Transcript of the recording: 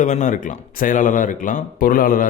வேணா இருக்கலாம், செயலாளராக இருக்கலாம், பொருளாளராக.